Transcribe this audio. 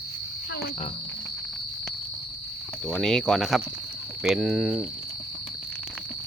ช่างมัน ตัวนี้ก่อนนะครับ เป็น